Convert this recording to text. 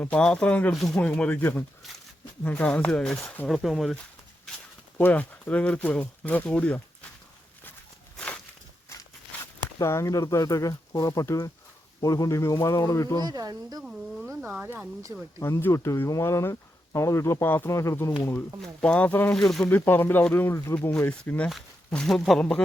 പാത്രങ്ങളൊക്കെ എടുത്ത് പോയി ഇവന്മാരൊക്കെയാണ്. ഞാൻ കാണിച്ചു തരാം ഗൈസ്. അവിടെ പോയി അവന്മാര് പോയാ? എല്ലാം കയറി പോയോ? എല്ലാം ഓടിയാ? ടാങ്കിന്റെ അടുത്തായിട്ടൊക്കെ കുറേ പട്ടികൾ ഓടിക്കൊണ്ടിരിക്കുന്നു. ഇവന്മാരെ നമ്മുടെ വീട്ടിൽ 2, 3, 4, 5 പട്ടി. 5 പട്ടികൾ. ഇവന്മാരാണ് നമ്മുടെ വീട്ടിലെ പാത്രങ്ങളൊക്കെ എടുത്തുകൊണ്ട് പോകുന്നത്. പാത്രങ്ങളൊക്കെ എടുത്തുകൊണ്ട് ഈ പറമ്പിൽ അവിടെ കൂടി ഇട്ടിട്ട് പോകും ഗൈസ്. പിന്നെ നമ്മൾ പറമ്പൊക്കെ.